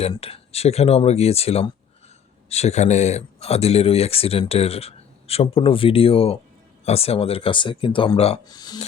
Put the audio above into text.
সেখানেও আমরা গিয়েছিলাম। সেখানে আদিলের ওই অ্যাক্সিডেন্টের সম্পূর্ণ ভিডিও আছে আমাদের কাছে, কিন্তু আমরা